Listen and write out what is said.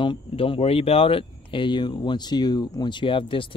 Don't worry about it. Once you have this.